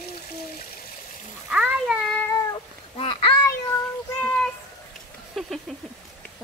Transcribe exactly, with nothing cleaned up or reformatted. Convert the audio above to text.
Where are you? Where are you, Chris?